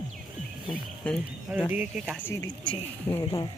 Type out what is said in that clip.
আর ওদিকে কে কাশি দিচ্ছে।